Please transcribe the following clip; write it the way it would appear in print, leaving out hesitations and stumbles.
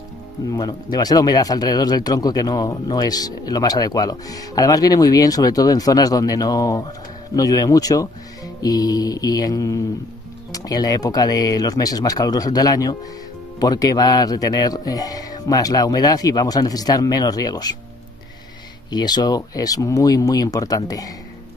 Bueno, demasiada humedad alrededor del tronco, que no es lo más adecuado. Además viene muy bien, sobre todo en zonas donde no llueve mucho y en la época de los meses más calurosos del año, porque va a retener más la humedad y vamos a necesitar menos riegos. Y eso es muy, muy importante.